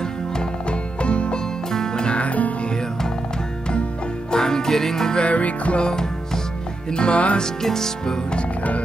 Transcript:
When I feel I'm getting very close, it must get spooked.